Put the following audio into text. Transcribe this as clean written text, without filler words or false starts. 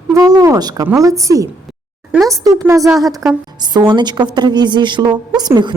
Волошка, молодці. Наступна загадка. Сонечко в траві зійшло, усміхнулося.